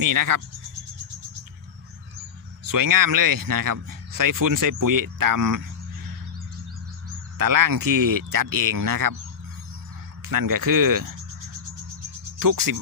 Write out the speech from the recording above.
นี่นะครับ สวยงามเลยนะครับ ใส่ฝุ่นใส่ปุ๋ยตาม ตารางที่จัดเองนะครับ นั่นก็คือ ทุก10